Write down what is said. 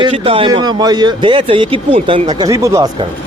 Читаємо. Людина має Де це? Який пункт? Накажіть, будь ласка.